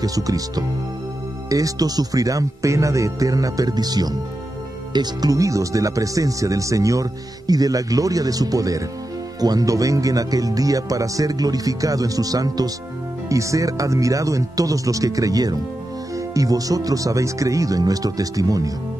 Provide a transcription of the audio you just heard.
Jesucristo. Estos sufrirán pena de eterna perdición, excluidos de la presencia del Señor y de la gloria de su poder, cuando venga en aquel día para ser glorificado en sus santos y ser admirado en todos los que creyeron. Y vosotros habéis creído en nuestro testimonio.